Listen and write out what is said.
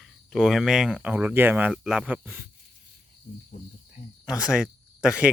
โทรให้แม่งเอารถแย่มารับครับ ฝนกระแทก เอาใส่ตะเข่ง